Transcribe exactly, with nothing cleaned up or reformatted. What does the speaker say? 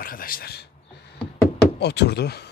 Arkadaşlar. Oturdu.